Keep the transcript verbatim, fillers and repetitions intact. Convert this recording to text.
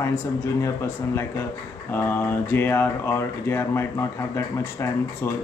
Find some junior person like a uh, J R, or J R might not have that much time, so.